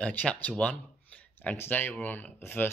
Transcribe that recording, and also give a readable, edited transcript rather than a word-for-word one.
Chapter 1, and today we're on verse